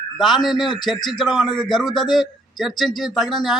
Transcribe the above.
దానిని చర్చించడం అనేది జరుగుతుంది. చర్చించి తగిన న్యాయం.